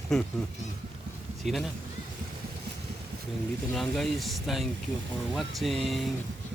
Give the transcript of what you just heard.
Sige na. Hanggang dito na lang, guys. Thank you for watching.